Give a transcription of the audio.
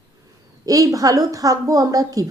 এই ভালো থাকবো আমরা কীভাবে?